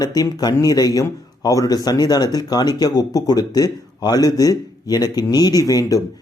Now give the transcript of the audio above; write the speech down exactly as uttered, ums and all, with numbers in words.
கண்ணீரையும் அவருடைய சன்னிதானத்தில் காணிக்கையாக ஒப்பு கொடுத்து அழுது, எனக்கு நீதி வேண்டும்.